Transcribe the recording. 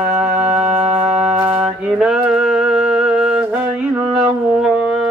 إله إلا الله.